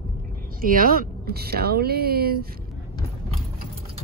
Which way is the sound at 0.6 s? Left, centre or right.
Right.